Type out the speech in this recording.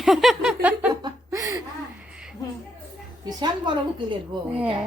বিশাল বড় উকিলের বউ। হ্যাঁ।